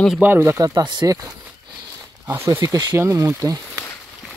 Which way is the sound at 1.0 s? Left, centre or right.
Right.